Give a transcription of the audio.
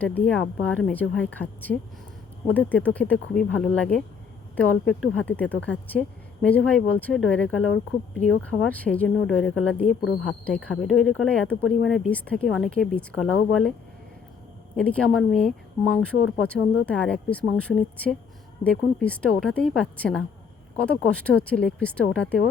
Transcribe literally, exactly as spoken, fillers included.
দিয়ে আব্বা আর মেজো ভাই খাচ্ছে। ওদের তেতো খেতে খুবই ভালো লাগে, তো অল্প একটু ভাতে তেতো খাচ্ছে। মেজো ভাই বলছে ডয়রে কলা ওর খুব প্রিয় খাবার, সেই জন্য ডয়রে কলা দিয়ে পুরো ভাতটাই খাবে। ডয়রে কলায় এত পরিমাণে বীজ থাকে, অনেকে বীজ কলাও বলে। এদিকে আমার মেয়ে মাংস ওর পছন্দ, তাই আর এক পিস মাংস নিচ্ছে। দেখুন পিসটা ওঠাতেই পারছে না, কত কষ্ট হচ্ছে লেগ পিসটা ওঠাতে ওর।